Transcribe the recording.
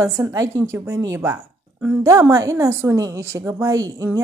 Ban san ɗakin ki ba ne ba. Dama ina so ne in shiga bayi in yi.